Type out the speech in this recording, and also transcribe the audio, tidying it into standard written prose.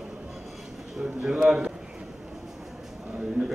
So జిల్లా.